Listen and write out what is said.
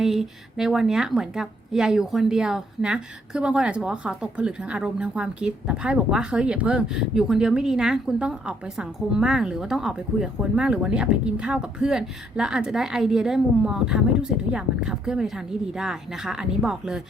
ในวันนี้เหมือนกับอย่าอยู่คนเดียวนะ คือบางคนอาจจะบอกว่าขอตกผลึกทางอารมณ์ทางความคิด แต่ไพ่บอกว่าเฮ้ยอย่าเพิ่งอยู่คนเดียวไม่ดีนะ คุณต้องออกไปสังคมบ้าง หรือว่าต้องออกไปคุยกับคนบ้างหรือวันนี้เอาไปกินข้าวกับเพื่อน แล้วอาจจะได้ไอเดียได้มุมมองทำให้ทุกสิ่งทุกอย่างมันขับเคลื่อนไปในทางที่ดีได้นะคะ อันนี้บอกเลย